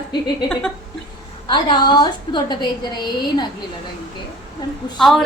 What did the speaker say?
ಆದ್ರೆ ಅಷ್ಟು ದೊಡ್ಡ ಬೇಜಾರ ಏನಾಗ್ಲಿಲ್ಲ ನನಗೆ. ನನ್ ಖುಷಿ.